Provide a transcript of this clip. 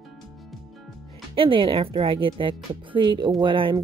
And then after I get that complete, what I'm